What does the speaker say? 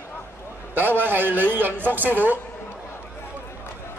第一位係李潤福師傅。